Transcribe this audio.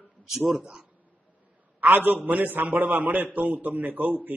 જોરદાર. આ જો મને સાંભળવા મળે તો હું તમને કહું કે.